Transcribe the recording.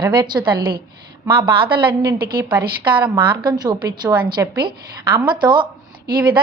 నెరవేర్చు తల్లి, మా బాధలన్నింటికీ పరిష్కార మార్గం చూపించు అని చెప్పి అమ్మతో ఈ విధంగా.